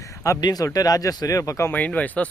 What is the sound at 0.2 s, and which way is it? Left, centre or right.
Speech, left.